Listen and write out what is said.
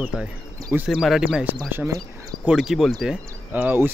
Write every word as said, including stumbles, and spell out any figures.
होता है, उसे मराठी में, इस भाषा में खोड़की बोलते हैं। उस।